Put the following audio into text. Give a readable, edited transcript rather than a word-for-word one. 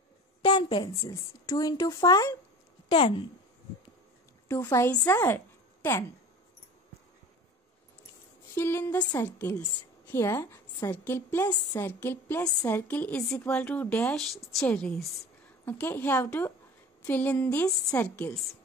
10 pencils. 2 into 5, 10. 2 fives are 10. Fill in the circles. Here, circle plus circle plus circle is equal to dash cherries. Okay, you have to fill in these circles.